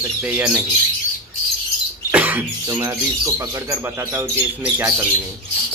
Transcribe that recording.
सकते हैं या नहीं। तो मैं अभी इसको पकड़ कर बताता हूँ कि इसमें क्या कमी है।